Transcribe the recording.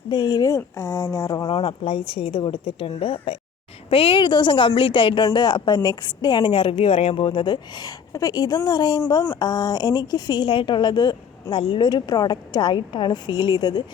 ഡേയിൽ ഞാൻ roll on apply ചെയ്ത് കൊടുത്തിട്ടുണ്ട്. അപ്പോൾ 7 ദിവസം കംപ്ലീറ്റ് ആയിട്ടുണ്ട്. അപ്പോൾ നെക്സ്റ്റ് ഡേ ആണ് ഞാൻ റിവ്യൂ പറയാൻ പോകുന്നത്. അപ്പോൾ ഇതെന്ന് പറയുമ്പം എനിക്ക് ഫീലായിട്ടുള്ളത് നല്ലൊരു പ്രോഡക്റ്റായിട്ടാണ് ഫീൽ ചെയ്തത്.